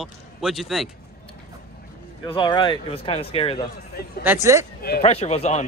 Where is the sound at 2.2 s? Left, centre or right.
Centre.